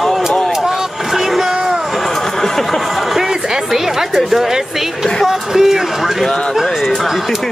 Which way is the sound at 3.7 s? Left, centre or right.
Centre.